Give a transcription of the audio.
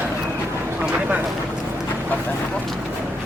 ไม่ได้มา